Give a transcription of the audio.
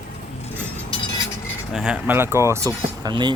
นะฮะมะละกอสุกทางนี้